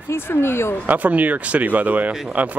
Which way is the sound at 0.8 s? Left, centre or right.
Right.